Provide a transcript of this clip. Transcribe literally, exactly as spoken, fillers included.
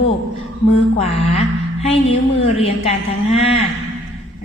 ป มือขวาให้นิ้วมือเรียงกันทั้งห้า